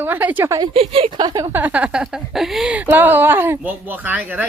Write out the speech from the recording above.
มาให้จอย เราว่า บ่ขายก็ได้